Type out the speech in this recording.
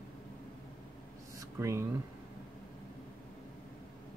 Screen.